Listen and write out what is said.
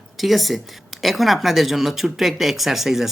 ঠিক আছে? এখন আপনাদের জন্য ছোট্ট একটা এক্সারসাইজ আছে।